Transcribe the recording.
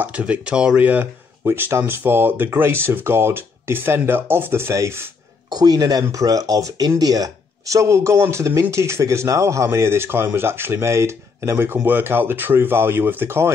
To Victoria, which stands for the Grace of God, Defender of the Faith, Queen and Emperor of India. So we'll go on to the mintage figures now, how many of this coin was actually made, and then we can work out the true value of the coin.